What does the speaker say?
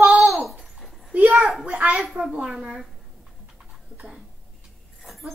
Involved. I have purple armor. Okay.